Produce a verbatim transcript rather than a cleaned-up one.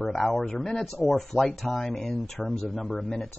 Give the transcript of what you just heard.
Of hours or minutes, or flight time in terms of number of minutes.